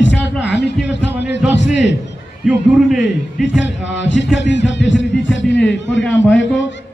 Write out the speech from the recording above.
स्काउटमा हामी के गर्छ भने जसले यो गुरुले दीक्षा शिक्षा दिन्छ त्यसरी दीक्षा दिने प्रोग्राम भएको।